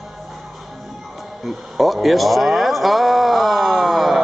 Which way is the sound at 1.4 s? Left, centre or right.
Centre.